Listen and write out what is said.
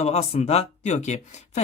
Aslında diyor ki.